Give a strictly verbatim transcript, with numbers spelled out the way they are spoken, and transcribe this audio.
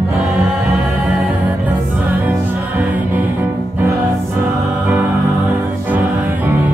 Let the sun shine in, the sun shine.